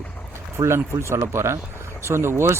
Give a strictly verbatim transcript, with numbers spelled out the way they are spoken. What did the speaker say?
Full and full சொல்ல போகிறேன். So இந்த ஓஸ்.